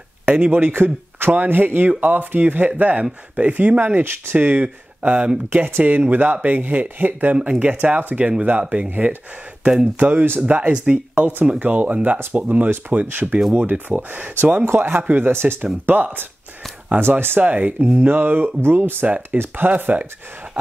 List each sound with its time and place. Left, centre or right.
0.2 s a sound: right
0.5 s speech: right
4.4 s speech: right
7.3 s speech: right
10.0 s speech: right
10.4 s speech: right
14.6 s speech: right
15.6 s speech: right